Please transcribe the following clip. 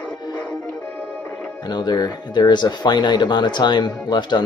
I know there is a finite amount of time left on